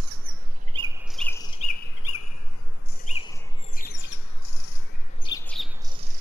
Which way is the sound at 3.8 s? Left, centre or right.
Left.